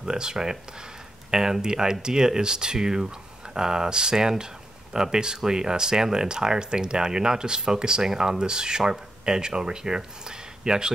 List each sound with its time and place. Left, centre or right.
0.0 s speech: centre